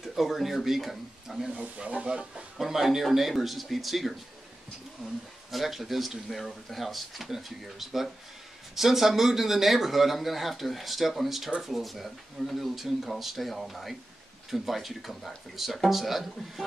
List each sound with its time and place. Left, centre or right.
0.0 s speech: centre
1.5 s speech: right
2.5 s speech: centre